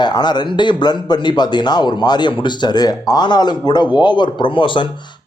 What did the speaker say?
ஆனால் ரெண்டையும் பிளண்ட் பண்ணி பார்த்தீங்கன்னா ஒரு மாதிரியே முடிச்சிட்டாரு. ஆனாலும் கூட ஓவர் ப்ரொமோஷன்.